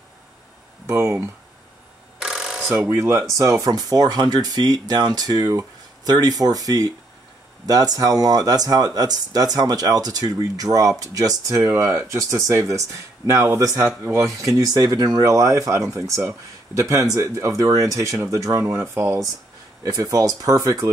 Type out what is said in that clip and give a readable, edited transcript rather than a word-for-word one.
Boom. So from 400 feet down to 34 feet. That's how long. That's how much altitude we dropped just to save this. Now, will this happen? Well, can you save it in real life? I don't think so. It depends of the orientation of the drone when it falls. If it falls perfectly.